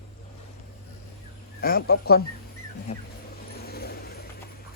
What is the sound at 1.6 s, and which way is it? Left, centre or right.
Speech, left.